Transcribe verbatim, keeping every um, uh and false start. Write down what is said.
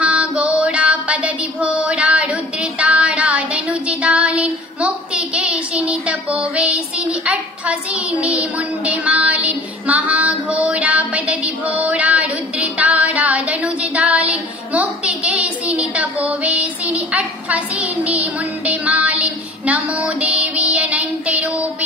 महाघोरा पदधि भोरा रुद्र तारा धनुज दालिन मुक्ति केशिनी तपोवेशिनी अट्ठासिनी मुंडमालिन। महाघोरा पदधि भोरा रुद्र तारा धनुज दालिन मुक्ति केशिनी तपोवेशिनी अट्ठासिनी मुंडमालिन। नमो देवी अनंत रूपी।